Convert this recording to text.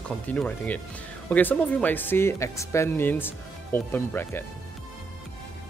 Continue writing it. Okay, some of you might say expand means open bracket.